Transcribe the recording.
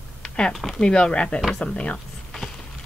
Yeah, maybe I'll wrap it with something else.